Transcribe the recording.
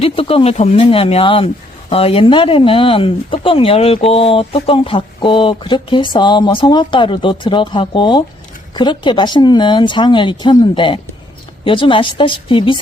유리 뚜껑을 덮느냐면 옛날에는 뚜껑 열고 뚜껑 닫고 그렇게 해서 뭐 송화가루도 들어가고 그렇게 맛있는 장을 익혔는데, 요즘 아시다시피